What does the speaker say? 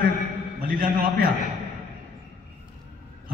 બલિદાનો આપ્યા.